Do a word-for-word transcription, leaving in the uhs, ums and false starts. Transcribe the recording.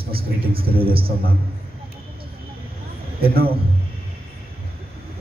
Christmas greetings తెలియజేస్తున్నాను. ఎన్నో.